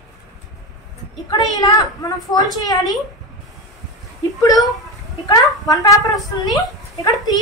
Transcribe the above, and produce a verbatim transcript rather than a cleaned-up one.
ఇక్కడ ఇలా మనం ఫోల్డ్ చేయాలి. ఇప్పుడు ఇక్కడ వన్ పేపర్ వస్తుంది, ఇక్కడ త్రీ.